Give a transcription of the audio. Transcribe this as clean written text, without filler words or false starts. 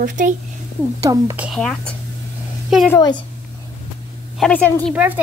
Birthday, you dumb cat. Here's your toys. Happy 17th birthday.